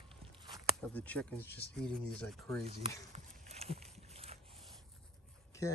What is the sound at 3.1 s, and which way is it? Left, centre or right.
Horse, right.